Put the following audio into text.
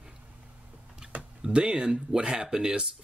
Then what happened is